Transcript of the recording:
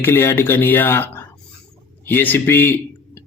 देखील या ठिकाणी या ACP.